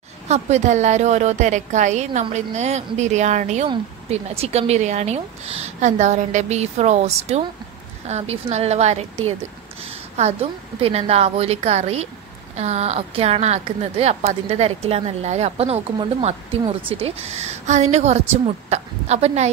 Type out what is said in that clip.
അപ്പോൾ ഇതെല്ലാവരും ഓരോ തിരക്കായി. നമ്മളിന്ന് ബിരിയാണിയും പിന്നെ ചിക്കൻ ബിരിയാണിയും എന്താ പറയണ്ടേ ബീഫ് റോസ്റ്റും ബീഫ് നല്ല വരട്ടിയത് അതും പിന്നെന്താ ആവോലി കറി ഒക്കെയാണ് ആക്കുന്നത്. അപ്പോൾ അതിന്റെ തിരക്കിലാണ് എല്ലാവരും. അപ്പോൾ നോക്കുമ്പോൾ മത്തി മുറിച്ചിട്ട് അതിന്റെ കുറച്ച് മുട്ട. അപ്പം.